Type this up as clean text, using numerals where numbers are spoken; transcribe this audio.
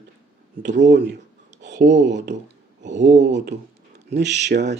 дронів, холоду, голоду, нещасть.